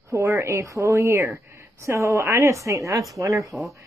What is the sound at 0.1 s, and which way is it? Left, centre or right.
A woman's voice, right.